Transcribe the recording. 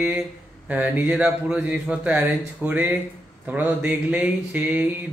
নিজেরা পুরো জিনিসপত্র অ্যারেঞ্জ করে, তোমরা তো দেখলেই সেই।